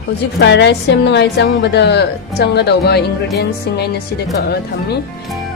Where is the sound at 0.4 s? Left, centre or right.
Left.